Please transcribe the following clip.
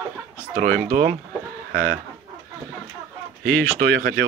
Строим дом. И что я хотел.